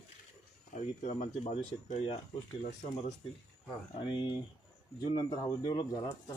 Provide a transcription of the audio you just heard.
इतर आमचे बाजू शेतकरी या गोष्टीला सहमत असतील. आणि जून नंतर हा ऊस डेव्हलप झाला तर.